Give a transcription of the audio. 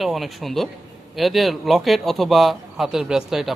অনেক সুন্দর। এটা দিয়ে লকেট অথবা হাতের ব্রেসলেট।